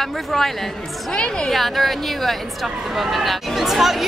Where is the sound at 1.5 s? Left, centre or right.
Centre.